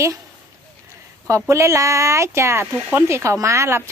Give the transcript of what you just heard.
ขอบคุณหลายๆ จ้า ทุกคนที่เข้ามารับ